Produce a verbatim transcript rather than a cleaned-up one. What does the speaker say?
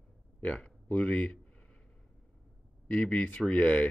Yeah, Bluetti E B three A.